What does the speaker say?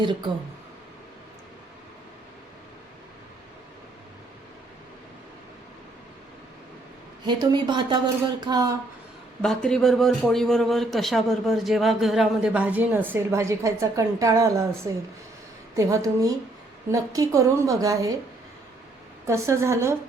मिरकं. हे तुम्ही भाताबरोबर खा, भाकरीबरोबर, पोळीबरोबर, कशाबरोबर. जेव्हा घरामध्ये भाजी नसेल, भाजी खायचा कंटाळा आला असेल, तेव्हा तुम्ही नक्की करून बघा. हे कसं झालं.